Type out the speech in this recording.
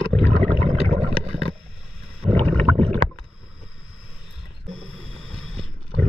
(no speech)